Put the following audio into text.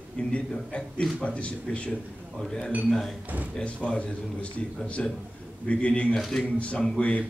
Indeed, the active participation of the alumni as far as the university is concerned, beginning, I think, some way.